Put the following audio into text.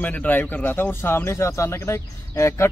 मैंने ड्राइव कर रहा था और सामने से अचानक ना एक कट।